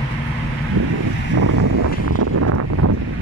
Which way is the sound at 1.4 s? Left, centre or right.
Right.